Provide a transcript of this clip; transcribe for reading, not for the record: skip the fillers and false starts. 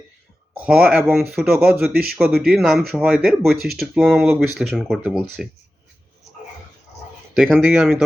খ এবং ছোট গ জ্যোতিষ্ক দুটির নাম সহ এদের বৈশিষ্ট্যের তুলনামূলক বিশ্লেষণ করতে বলছে। তো এখান থেকে আমি।